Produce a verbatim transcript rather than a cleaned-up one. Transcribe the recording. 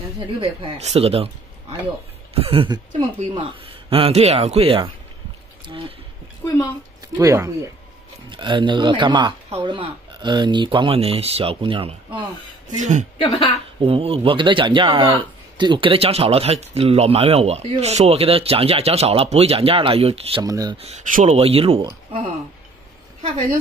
才六百块。四个灯。哎呦，这么贵吗？嗯，对呀，贵呀。嗯，贵吗？贵呀。贵。呃，那个干嘛？好了吗？呃，你管管那小姑娘吧。嗯。干嘛？我我给她讲价，对，我给她讲少了，她老埋怨我，说我给她讲价讲少了，不会讲价了，又什么的，说了我一路。嗯，他反正。